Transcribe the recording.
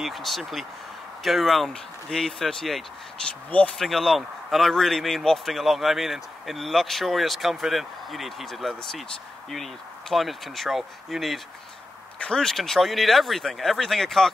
You can simply go round the A38, just wafting along, and I really mean wafting along. I mean in luxurious comfort. And you need heated leather seats, you need climate control, you need cruise control, you need everything, everything a car.